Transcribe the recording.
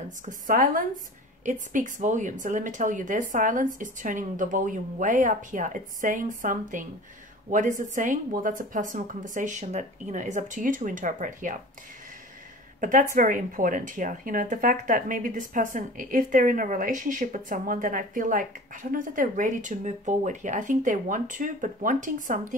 Because silence, it speaks volumes. So let me tell you, their silence is turning the volume way up here. It's saying something. What is it saying? Well, that's a personal conversation that, you know, is up to you to interpret here. But that's very important here. You know, the fact that maybe this person, if they're in a relationship with someone, then I feel like, I don't know that they're ready to move forward here. I think they want to, but wanting something